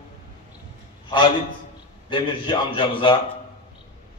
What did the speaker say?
Halit Demirci amcamıza.